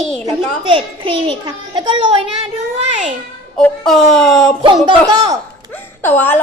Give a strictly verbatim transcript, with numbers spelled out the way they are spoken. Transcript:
แล้วก็ ที่เจ็ดครีมอีกค่ะ แล้วก็โรยหน้าด้วย โอเออ ผงโกโก้ แต่ว่า